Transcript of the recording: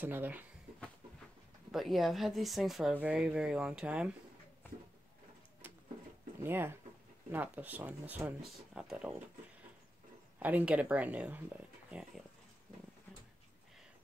Another. But yeah, I've had these things for a very, very long time. And yeah, not this one. This one's not that old. I didn't get it brand new, but yeah.